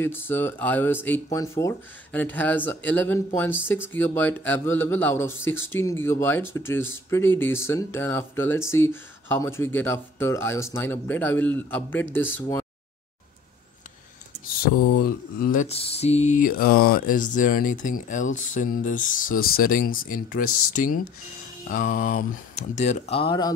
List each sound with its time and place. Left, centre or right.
0.0 s speech: centre
15.0 s mantra: left
20.4 s speech: left
21.6 s mantra: left